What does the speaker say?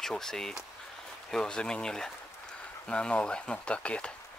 И его заменили на новый. Ну так это.